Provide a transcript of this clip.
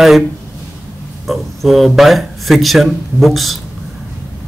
Type by fiction books.